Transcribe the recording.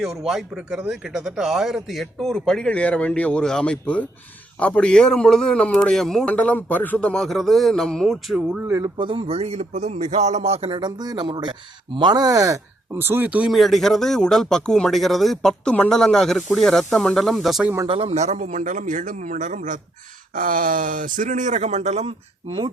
ஒரு வாய்ப்பு இருக்கிறது. கிட்டத்தட்ட 1800 படிகள் ஏற வேண்டிய ஒரு அமைப்பு. அப்படி ஏறும் பொழுது நம்மளுடைய மண்டலம் பரிசுத்தமாகிறது. நம் மூச்சு உள் இழுப்பதும் வெளியிழுப்பதும் மிக ஆழமாக நடந்து நம்மளுடைய மன தூய்மை அடைகிறது, உடல் பக்குவம் அடைகிறது. 10 மண்டலங்களாக இருக்கக்கூடிய இரத்த மண்டலம், தசை மண்டலம், நரம்பு மண்டலம், எலும்பு மண்டலம், சிறுநீரக மண்டலம், மூச்சு.